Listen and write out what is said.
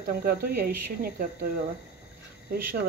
Этом году я еще не готовила. Решила.